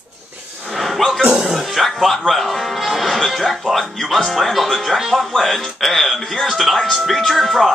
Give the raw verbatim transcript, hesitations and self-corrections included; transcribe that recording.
Welcome to the jackpot round. To win the jackpot, you must land on the jackpot wedge. And here's tonight's featured prize.